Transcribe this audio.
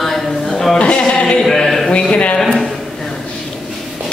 Oh, Winking at him.